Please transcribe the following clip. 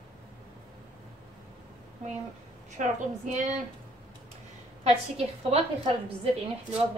المهم شرطو مزيان. هادشي كيخفى كيخرج بزاف، يعني حلوة.